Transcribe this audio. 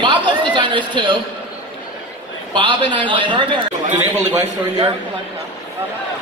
Bob loves designers too. Bob and I went. Do they have a Levi's store here?